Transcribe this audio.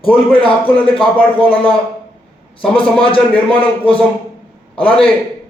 కోల్పోయిన హక్కులన్నీ కాపాడుకోవాలన్నా, సమాజ నిర్మాణం కోసం, అలానే.